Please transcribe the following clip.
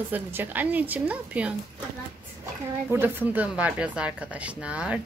Hazırlayacak. Anneciğim, ne yapıyorsun? Evet. Burada fındığım var biraz arkadaşlar.